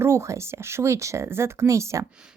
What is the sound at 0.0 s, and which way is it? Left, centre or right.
A woman's voice, right.